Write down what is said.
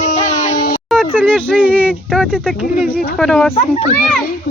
Хто це лежить? Хто це такий лежить хорошенький?